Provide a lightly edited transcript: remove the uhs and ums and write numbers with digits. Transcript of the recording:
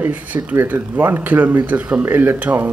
Is situated 1 kilometer from Ella town.